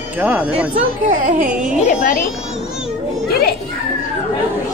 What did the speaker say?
God, it's okay. Get it, buddy. Get it.